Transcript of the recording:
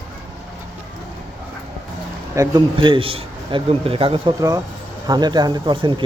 একদম ফ্রেশ, একদম ফ্রেশ, কাগজপত্র 100%।